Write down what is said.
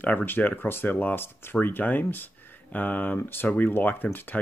Averaged out across their last 3 games. So we like them to take